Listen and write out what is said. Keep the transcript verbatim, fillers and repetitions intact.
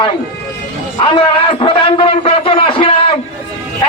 আমরা রাজপথে আন্দোলন করার জন্য আসি নাই।